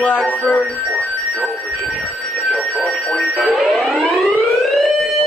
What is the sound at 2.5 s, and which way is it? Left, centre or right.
Fire alarm, left.